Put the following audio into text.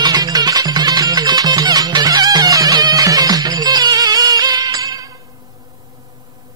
(no speech)